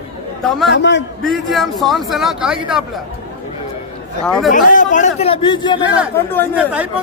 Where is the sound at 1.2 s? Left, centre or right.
Centre.